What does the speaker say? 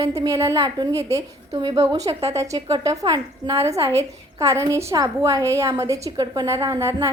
मी याला लाटून घेते. तुम्ही बघू शकता त्याचे कट फाटणारच आहेत, कारण हे शाबू आहे, यामध्ये चिकटपणा राहणार नाही.